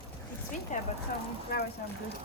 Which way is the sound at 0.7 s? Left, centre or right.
Left.